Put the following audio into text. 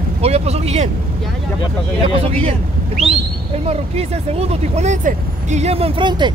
O ya pasó Guillén. Ya pasó Guillén. Entonces, el marroquí es el segundo tijuanense. Guillén va enfrente.